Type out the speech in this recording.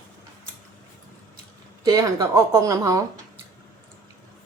เจ๊หันก็ออกกล้องนำเฮา